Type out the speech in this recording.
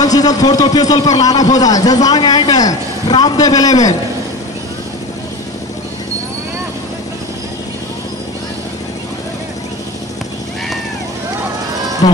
Season fourth official पर line up हो जाए जजांग एंड रामदेव 11।